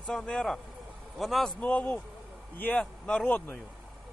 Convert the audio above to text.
Вона знову є народною.